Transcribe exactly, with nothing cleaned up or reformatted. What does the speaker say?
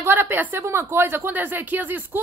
Agora perceba uma coisa, quando Ezequias escuta